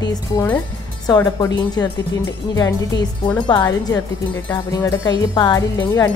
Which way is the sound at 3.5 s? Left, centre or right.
Centre.